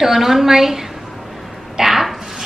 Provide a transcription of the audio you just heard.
Turn on my tap.